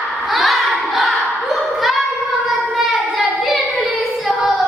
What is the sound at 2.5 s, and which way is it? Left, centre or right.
Child singing, centre.